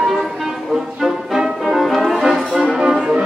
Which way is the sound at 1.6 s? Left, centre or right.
Centre.